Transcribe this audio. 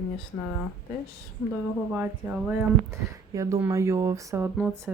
Звісно, теж дороговаті, але я думаю, все одно це.